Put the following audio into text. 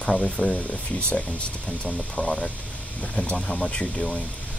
Probably for a few seconds, depends on the product, depends on how much you're doing.